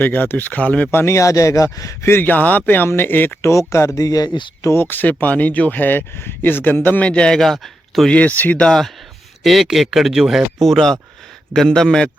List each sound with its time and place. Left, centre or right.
0.0 s speech: left
0.9 s speech: left
1.1 s speech: left
2.0 s speech: left
3.5 s speech: left
4.7 s speech: left
7.0 s speech: centre
7.4 s speech: centre
8.1 s speech: left
8.5 s speech: centre
9.4 s speech: centre